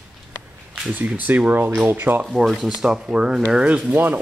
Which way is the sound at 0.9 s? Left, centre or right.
Right.